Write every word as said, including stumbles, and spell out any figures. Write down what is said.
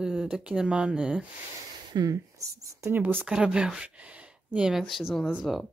Taki normalny... Hmm, to nie był skarabeusz. Nie wiem, jak to się znowu nazywało.